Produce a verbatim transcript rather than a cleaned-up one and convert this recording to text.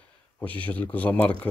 Płaci się tylko za markę.